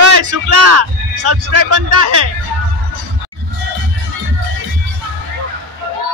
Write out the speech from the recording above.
Shukla subscribe बनता है।